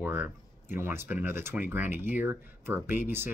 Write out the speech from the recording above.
Or you don't want to spend another 20 grand a year for a babysitter.